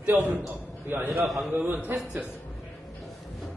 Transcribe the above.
쓸데없는 그게 아니라 방금은 테스트였어.